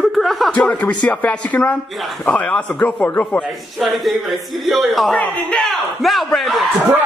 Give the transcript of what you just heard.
The ground. Jonah, can we see how fast you can run? Yeah. All right, awesome. Go for it, go for it. Nice try, David. I see the oil. Oh. Brandon, now! Now, Brandon!